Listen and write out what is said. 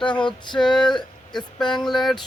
এটা হচ্ছে স্প্যাংলেট।